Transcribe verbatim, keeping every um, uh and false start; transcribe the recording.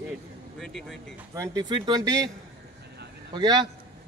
Twenty twenty. Twenty feet twenty हो गया।